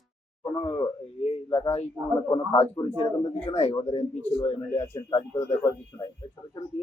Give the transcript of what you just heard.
কোনো এই এলাকায় কোনো কাজ করেছে এরকম তো কিছু নাই। ওদের এমপি ছিল, এমএলএ আছেন, কাজ করে দেখার কিছু নাই। তাই ছোটো ছোটো জিনিস।